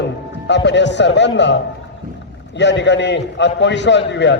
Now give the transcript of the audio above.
आपण या सर्वांना या ठिकाणी आत्मविश्वास देऊयात.